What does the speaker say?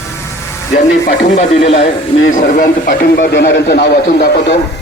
ज्यांनी पाठिंबा दिलेला आहे, मी सर्वांचं पाठिंबा देणाऱ्यांचं नाव वाचून दाखवतो.